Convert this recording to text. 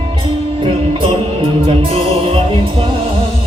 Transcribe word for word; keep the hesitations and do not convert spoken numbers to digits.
เริ่มต้นกันด้วยความ